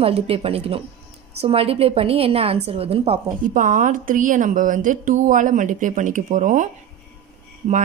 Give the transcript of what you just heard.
Multiply பண்ணிக்கணும். So multiply பண்ணி என்ன ஆன்சர் வருதுன்னு பார்ப்போம். இப்போ R3யை நம்ம வந்து 2வால் மல்டிப்ளை பண்ணிக்க போகிறோம்.